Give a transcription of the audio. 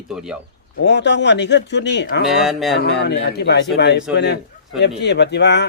ตัวเดียว โอ้ต้องว่านี่คือชุดนี้เอา แม่นแม่นแม่น นี่อธิบาย ชุด อธิบาย นี้ เพื่อน ชุดนี้ FC ปฏิว่า